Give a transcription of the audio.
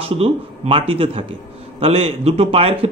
শুধু মাটিতে থাকে। তাহলে দুটো পায়ের ক্ষেত্রে।